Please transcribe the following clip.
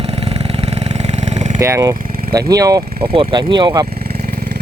แตงกะเหี่ยวข้าวโพดกะเหี่ยวครับ